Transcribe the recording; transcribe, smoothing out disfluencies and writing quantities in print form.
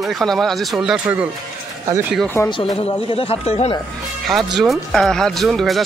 এইখন আমাৰ আজি চ'ল্ড আউট হৈ গ'ল। আজি ফিগ'খন চ'ল্ড আউট হৈ গ'ল। আজি কেতিয়া? 7 তাৰিখ হয় নাই? 7 জুন, 7 জুন 2000।